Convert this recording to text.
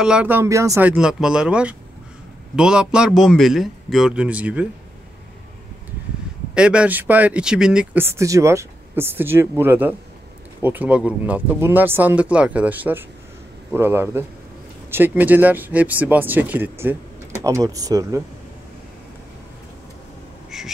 Duvarlarda ambiyans aydınlatmaları var. Dolaplar bombeli gördüğünüz gibi. Eberspächer 2000'lik ısıtıcı var. Isıtıcı burada. Oturma grubunun altında. Bunlar sandıklı arkadaşlar. Buralarda. Çekmeceler hepsi basça kilitli. Amortisörlü. Şu